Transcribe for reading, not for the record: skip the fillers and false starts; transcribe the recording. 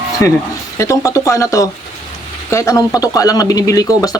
Itong patuka na to, kahit anong patuka lang na binibili ko, basta.